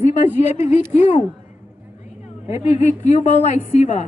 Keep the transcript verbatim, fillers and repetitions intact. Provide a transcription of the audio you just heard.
Rimas de M V Q. M V Q, mão lá em cima.